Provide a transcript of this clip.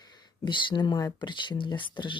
Більше немає причин для страждань.